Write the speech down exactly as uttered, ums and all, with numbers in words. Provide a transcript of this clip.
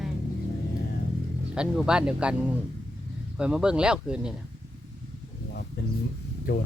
แม่น คันอยู่บ้านเดียวกันข่อยมาเบิ่งแล้วคืนนี้นะ ว่าเป็นโจร